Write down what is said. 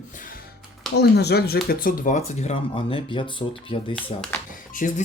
Але, на жаль, вже 520 грам, а не 550.